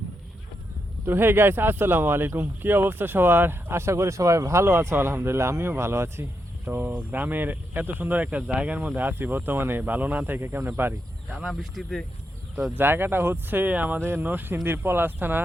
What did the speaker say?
তো hey guys, আসসালামু আলাইকুম। কি অবস্থা সবার? আশা করি সবাই ভালো আছো। আলহামদুলিল্লাহ আমিও ভালো আছি। তো গ্রামের এত সুন্দর একটা জায়গার মধ্যে আছি বর্তমানে, ভালো না থেকে কেমনে পারি? টানা বৃষ্টিতে। তো জায়গাটা হচ্ছে আমাদের নরসিংদীর পলাশ থানা।